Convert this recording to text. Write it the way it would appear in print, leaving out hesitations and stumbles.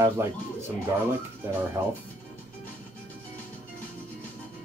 Have like some garlic that are health.